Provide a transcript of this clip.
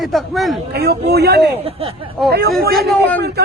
Itakwil. Kayo po yan eh. Oh, Kayo po yan, hindi po sino ang yung.